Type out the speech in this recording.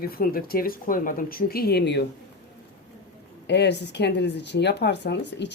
Fındık, ceviz koymadım çünkü yemiyor. Eğer siz kendiniz için yaparsanız.